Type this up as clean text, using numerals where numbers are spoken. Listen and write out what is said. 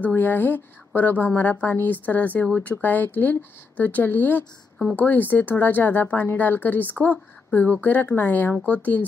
धोया है और अब हमारा पानी इस तरह से हो चुका है क्लीन। तो चलिए हमको इसे थोड़ा ज़्यादा पानी डालकर इसको भिगो के रखना है। हमको 3।